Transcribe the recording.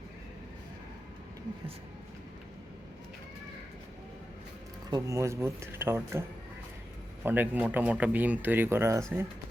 ঠিক আছে, খুব মজবুত টাওয়ারটা, অনেক মোটা মোটা বিম তৈরি করা আছে।